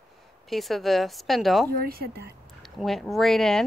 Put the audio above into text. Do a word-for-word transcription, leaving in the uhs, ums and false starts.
Piece of the spindle. You already said that. Went right in.